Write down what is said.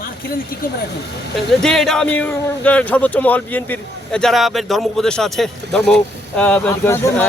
যে এটা আমি সর্বোচ্চ মহল বিএনপির যারা ধর্ম উপদেষ্টা আছে, ধর্ম।